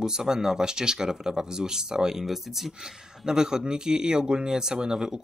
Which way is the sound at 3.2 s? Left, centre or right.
Centre.